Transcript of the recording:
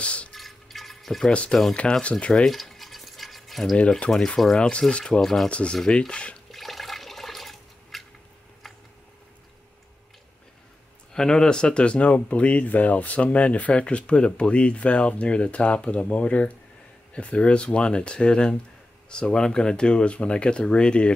The Prestone concentrate. I made up 24 ounces, 12 ounces of each. I notice that there's no bleed valve. Some manufacturers put a bleed valve near the top of the motor. If there is one, it's hidden. So what I'm going to do is when I get the radiator